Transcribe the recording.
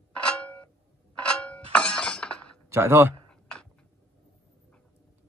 Chạy thôi.